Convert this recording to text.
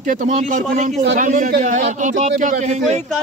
के तमाम कारकुनान को उठा लिया गया है, अब आप क्या कहेंगे?